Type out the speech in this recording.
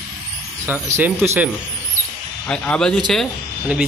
Same to same આ બાજુ છે અને બીજી.